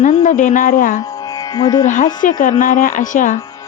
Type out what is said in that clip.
आनंद देणाऱ्या, मधुर हास्य करणाऱ्या अशा.